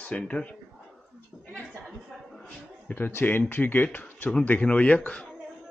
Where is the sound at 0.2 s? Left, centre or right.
Centre.